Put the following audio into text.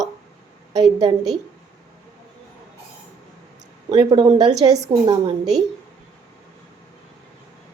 అయిద్దండి. మనం ఇప్పుడు ఉండలు చేసుకుందామండి.